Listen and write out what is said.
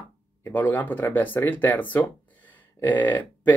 e Balogun potrebbe essere il terzo, per